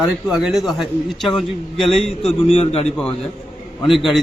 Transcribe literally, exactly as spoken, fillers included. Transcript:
আর একটু আগাইলে তো হাই- ইচ্ছাগঞ্জ গেলেই তো দুনিয়ার গাড়ি পাওয়া যায়, অনেক গাড়ি।